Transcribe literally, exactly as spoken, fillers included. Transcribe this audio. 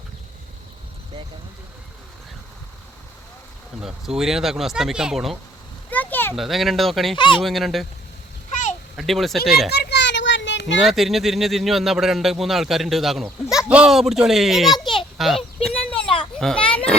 ഉണ്ടോ? സൂര്യനെ താക്കണു, അസ്തമിക്കാൻ പോണു. ഉണ്ടോ? അതെങ്ങനെയുണ്ട് നോക്കണേ, വ്യൂ എങ്ങനെയുണ്ട്? അടിപൊളി സെറ്റ് ആയില്ലേ? ഇങ്ങനെ തിരിഞ്ഞ് തിരിഞ്ഞ് തിരിഞ്ഞ് വന്ന അവിടെ രണ്ട് മൂന്ന് ആൾക്കാരുണ്ട്. ഇതാക്കണോ? ഓ, പിടിച്ചോളേ. ആ. പിന്നെന്തല്ല. ആ.